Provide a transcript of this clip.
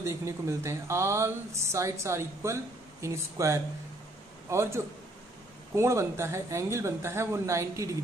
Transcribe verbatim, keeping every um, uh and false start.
देखने को मिलते हैं। All sides are equal in square. और जो कोण बनता है, एंगल बनता है, वो नब्बे डिग्री।